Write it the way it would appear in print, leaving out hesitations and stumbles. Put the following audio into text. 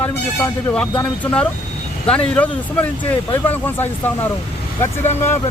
కార్మికులు ఇస్తామని చెప్పి వాగ్దానం ఇచ్చున్నారు. దాన్ని ఈరోజు విస్మరించి పరిపాలన కొనసాగిస్తూ ఉన్నారు. ఖచ్చితంగా.